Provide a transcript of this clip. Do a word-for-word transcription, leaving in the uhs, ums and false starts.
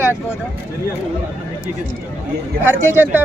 ಆಗ್ಬೋದು. ಭಾರತೀಯ ಜನತಾ.